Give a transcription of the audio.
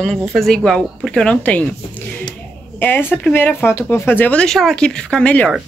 Eu não vou fazer igual, porque eu não tenho. Essa primeira foto que eu vou fazer, eu vou deixar ela aqui pra ficar melhor.